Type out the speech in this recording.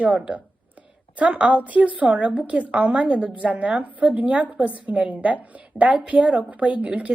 Tam 6 yıl sonra bu kez Almanya'da düzenlenen FIFA Dünya Kupası finalinde Del Piero kupayı.